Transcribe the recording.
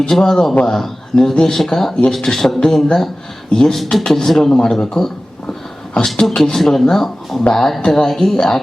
ನಿಜವಾದ ಒಬ್ಬ ನಿರ್ದೇಶಕ ಎಷ್ಟು ಶ್ರದ್ಧೆಯಿಂದ ಎಷ್ಟು ಕೆಲಸಗಳನ್ನು ಮಾಡಬೇಕು, ಅಷ್ಟು ಕೆಲಸಗಳನ್ನು ಒಬ್ಬ ಆ್ಯಕ್ಟರಾಗಿ.